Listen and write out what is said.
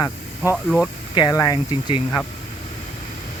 เพราะรถแกแรงจริง ๆ ครับ